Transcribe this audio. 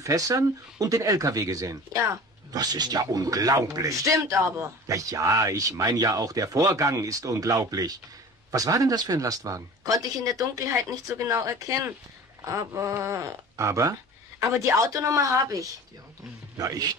Fässern und den LKW gesehen? Ja. Das ist ja unglaublich. Stimmt aber. Ja, ja, ich meine ja auch, der Vorgang ist unglaublich. Was war denn das für ein Lastwagen? Konnte ich in der Dunkelheit nicht so genau erkennen, aber... Aber? Aber die Autonummer habe ich. Na, ich